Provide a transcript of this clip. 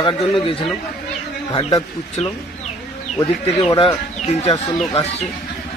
জন্য গিয়েছিলাম, ঘাটটা তুলছিলাম, ওদিক থেকে ওরা 300-400 লোক আসছে।